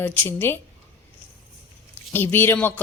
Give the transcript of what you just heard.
వచ్చింది. ఈ బీర మొక్క.